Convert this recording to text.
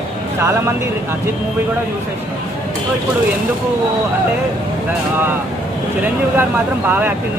చాలామంది అజిత్ మూవీ కూడా చూసేసినారు. సో ఇప్పుడు ఎందుకు అంటే చిరంజీవి గారు మాత్రం బాగా యాక్టింగ్.